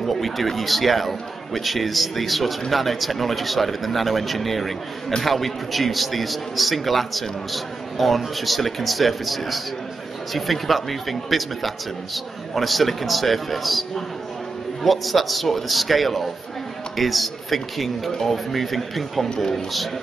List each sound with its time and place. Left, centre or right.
0.0 s a man's voice: centre
19.2 s speech: left